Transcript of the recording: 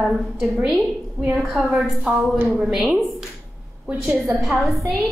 debris, we uncovered following remains, which is a palisade.